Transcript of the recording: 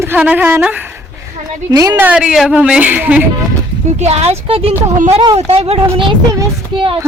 खाना खाया ना, नींद आ रही है अब हमें। क्योंकि आज का दिन तो हमारा होता है, बट हमने ऐसे वेस्ट किया।